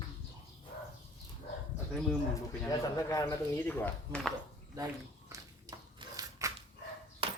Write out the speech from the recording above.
เอาใช้มือหมุนบ่เป็นหยัง เดี๋ยวสำนักงานมาตรงนี้ดีกว่า มันก็ได้อยู่